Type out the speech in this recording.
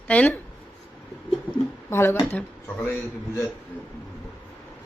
তাই না? ভালো কথা। সকালে একটু বুঝা।